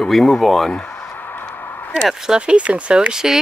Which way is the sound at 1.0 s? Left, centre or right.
Left.